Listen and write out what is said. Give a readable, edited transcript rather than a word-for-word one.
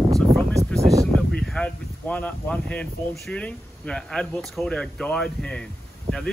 So from this position that we had with one hand form shooting, we're going to add what's called our guide hand. Now this